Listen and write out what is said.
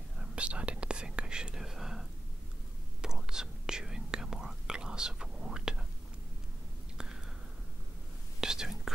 I'm starting to think I should have brought some chewing gum or a glass of water just to increase.